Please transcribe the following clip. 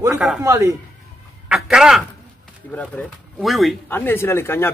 O de ko kuma le. A karan. I bara prêt? Oui. An ne sila le ka ɲa.